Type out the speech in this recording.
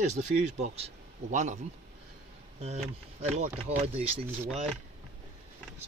There's the fuse box, or one of them. They like to hide these things away.